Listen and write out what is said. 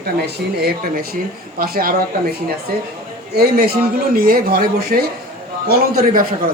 একটা মেশিন, এই একটা মেশিন, পাশে আরও একটা মেশিন আছে। এই মেশিনগুলো নিয়ে ঘরে বসেই কলম তৈরির ব্যবসা করা।